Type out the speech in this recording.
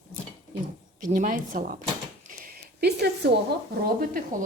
І піднімається лапка. Після цього робите холодний.